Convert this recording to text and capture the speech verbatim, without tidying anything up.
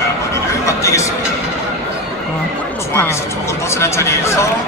머리를 맞대겠습니다. 아, 뿌리 좋다. 중앙에서 조금 벗어난 자리에서.